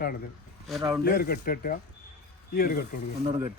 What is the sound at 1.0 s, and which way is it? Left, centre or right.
Speech, left.